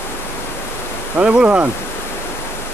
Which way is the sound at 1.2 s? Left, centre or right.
Right.